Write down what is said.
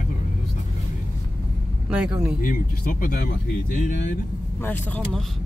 Dat snap ik ook niet. Nee, ik ook niet. Hier moet je stoppen, daar mag je niet inrijden. Maar is toch handig?